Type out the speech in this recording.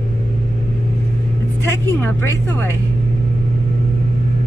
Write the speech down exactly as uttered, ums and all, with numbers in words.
It's taking my breath away.